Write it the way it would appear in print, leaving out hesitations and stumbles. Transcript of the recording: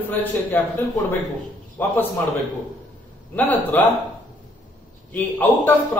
Preference share capital ಕೊಡಬೇಕು, ವಾಪಸ್ ಮಾಡಬೇಕು. ನನ್ನ ಹತ್ರ ಈ ಔಟ್ ಆಫ್.